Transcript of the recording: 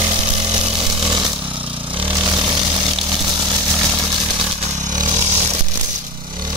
(no speech)